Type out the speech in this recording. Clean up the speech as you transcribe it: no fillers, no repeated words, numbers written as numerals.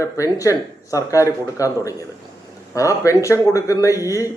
Pension സർക്കാർ കൊടുക്കാൻ തുടങ്ങിയത്. ആ പെൻഷൻ കൊടുക്കുന്ന ഈ